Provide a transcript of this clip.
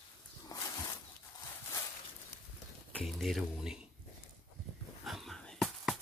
Che neroni. Mamma mia.